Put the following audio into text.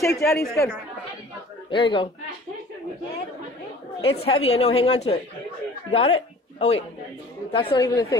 Take Daddy's gun. There you go. It's heavy, I know. Hang on to it. You got it? Oh, wait. That's not even the thing.